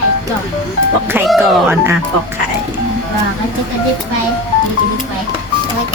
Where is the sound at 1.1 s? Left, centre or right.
Centre.